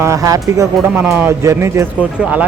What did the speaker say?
హ్యాపీగా కూడా మనం జర్నీ చేసుకోవచ్చు. అలా.